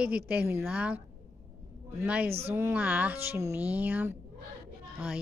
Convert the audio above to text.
De terminar mais uma arte minha. Aí.